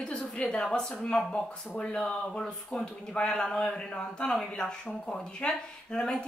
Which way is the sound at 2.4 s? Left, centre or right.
Centre.